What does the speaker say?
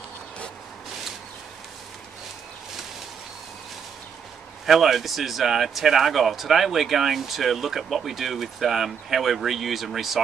Hello, this is Ted Argyle. Today we're going to look at what we do with how we reuse and recycle.